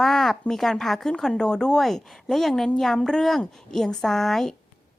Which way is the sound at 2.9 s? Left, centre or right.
Left.